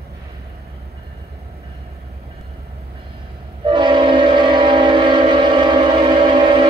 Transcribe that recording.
(no speech)